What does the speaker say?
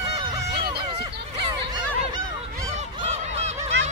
얘네 너무 시끄럽지 않아?